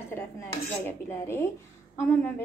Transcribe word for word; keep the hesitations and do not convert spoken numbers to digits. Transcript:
Tərəfinə yaya bilərik. Amma mən belə